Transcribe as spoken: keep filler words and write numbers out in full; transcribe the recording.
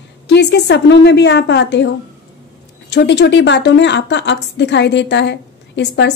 कि इसके सपनों में भी आप आते हो, छोटी छोटी बातों में आपका अक्स दिखाई देता है इस पर्सन।